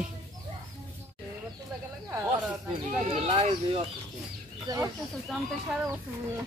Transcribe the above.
অসুস্থ। সারা বছর।